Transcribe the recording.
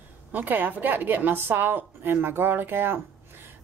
Okay, I forgot to get my salt and my garlic out.